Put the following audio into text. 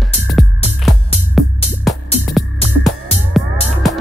(no speech)